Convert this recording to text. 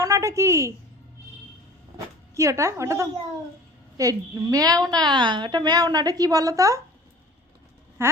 ওটা কি? কি ওটা? ওটা তো মেয়াও না, ওটা মেয়াও না, ওটা কি বলো তো? হ্যাঁ।